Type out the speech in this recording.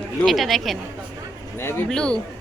এটা দেখেন ব্লু।